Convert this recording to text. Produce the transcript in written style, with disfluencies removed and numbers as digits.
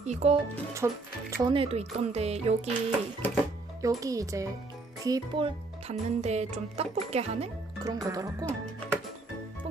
이거 전에도 있던데 여기 이제 귀볼 닿는데 좀 딱 붙게 하는 그런 거더라고.